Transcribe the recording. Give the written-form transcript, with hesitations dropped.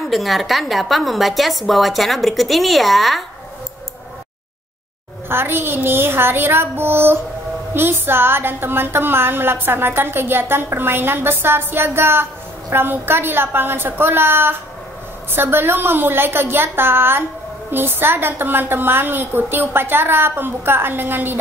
Dengarkan Dapa membaca sebuah wacana berikut ini ya. Hari ini hari Rabu. Nisa dan teman-teman melaksanakan kegiatan permainan besar siaga pramuka di lapangan sekolah. Sebelum memulai kegiatan, Nisa dan teman-teman mengikuti upacara pembukaan dengan.